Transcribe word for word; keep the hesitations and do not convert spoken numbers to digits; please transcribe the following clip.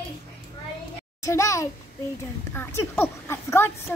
Today we're doing part two. Oh, I forgot to.